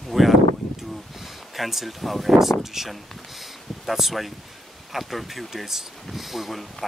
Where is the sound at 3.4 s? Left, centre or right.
Centre.